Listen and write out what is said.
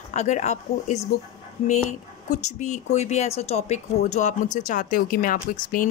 अगर आपको इस बुक में कुछ भी, कोई भी ऐसा टॉपिक हो जो आप मुझसे चाहते हो कि मैं आपको एक्सप्लेन।